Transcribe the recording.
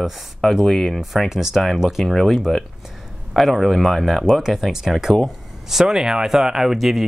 of ugly and Frankenstein looking really, but I don't really mind that look. I think it's kind of cool. So anyhow, I thought I would give you